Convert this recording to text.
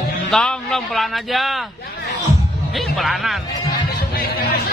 Tong, tong pelan aja. Ini pelanan.